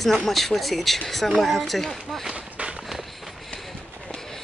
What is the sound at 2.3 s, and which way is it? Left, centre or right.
Run, right.